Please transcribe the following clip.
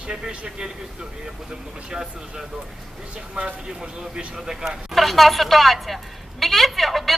Ще більшою кількістю і будемо долучатися вже до інших методів, можливо, більш радикальних. Страшна ситуація. Міліція.